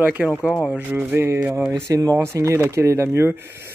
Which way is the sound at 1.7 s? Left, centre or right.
Right.